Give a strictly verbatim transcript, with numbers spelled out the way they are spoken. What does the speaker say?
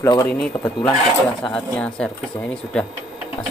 Blower ini kebetulan sudah saatnya servis ya, ini sudah.